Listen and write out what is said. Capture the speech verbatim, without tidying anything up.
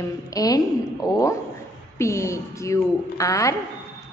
M N O P Q R.